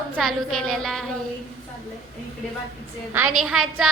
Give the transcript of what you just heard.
चालू केलेला आहे. चाललंय इकडे बाकीचे. आणि ह्याचा.